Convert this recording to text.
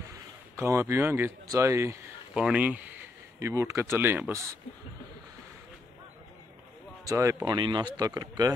खावा पीवांगे, चाय पानी, ये उठ के चले हैं बस। चाय पानी नाश्ता करके।